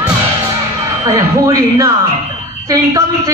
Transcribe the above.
哎呀，夫人啊，真感谢。